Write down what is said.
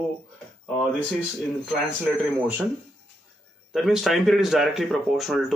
This is in translatory motion. That means time period is directly proportional